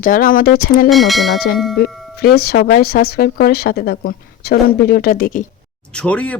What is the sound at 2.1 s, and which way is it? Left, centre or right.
Speech, left.